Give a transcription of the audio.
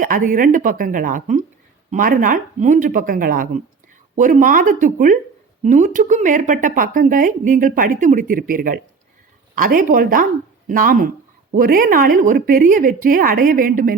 அது 2 பக்கங்களாகும். மறுநாள் 3 பக்கங்களாகும். ஒரு மாதத்துக்குள் 100க்கும் மேற்பட்ட பக்கங்களை நீங்கள் படித்து முடித்திருப்பீர்கள். அதே போல்தான் நாமும் ஒரே நாளில் ஒரு பெரிய வெற்றியை அடைய வேண்டும்.